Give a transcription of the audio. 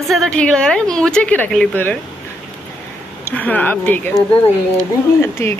से तो ठीक लग रहा है, मुझे क्यों रख ली तूने? हाँ अब ठीक है, ठीक।